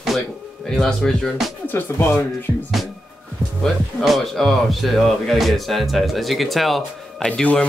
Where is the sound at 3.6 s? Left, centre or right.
Centre.